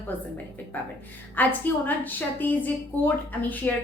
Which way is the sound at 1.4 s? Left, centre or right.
Left.